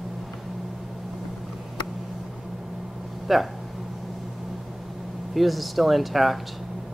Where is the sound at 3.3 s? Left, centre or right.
Centre.